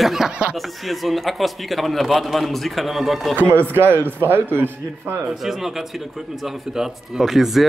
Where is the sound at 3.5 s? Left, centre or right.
Right.